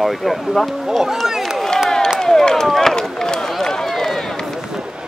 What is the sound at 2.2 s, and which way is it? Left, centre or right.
Run, centre.